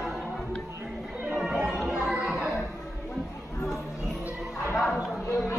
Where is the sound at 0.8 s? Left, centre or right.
Centre.